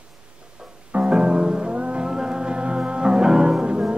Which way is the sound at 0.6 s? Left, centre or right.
Right.